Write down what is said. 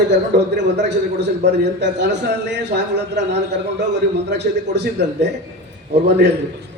ಕರ್ಕೊಂಡು ಹೋಗ್ತೀರಿ, ಮಂತ್ರಾಕ್ಷತೆ ಕೊಡಿಸಕ್ಕೆ ಬರ್ರಿ ಅಂತ ಕನಸಿನಲ್ಲಿ ಸ್ವಾಮಿಗಳ ಹತ್ರ ನಾನು ಕರ್ಕೊಂಡು ಹೋಗಿ ಅವ್ರಿಗೆ ಮಂತ್ರಾಕ್ಷತೆ ಕೊಡಿಸಿದ್ದಂತೆ. ಅವ್ರು ಬಂದು ಹೇಳಿದ್ರು.